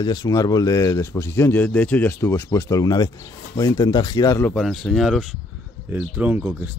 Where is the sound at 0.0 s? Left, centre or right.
Centre.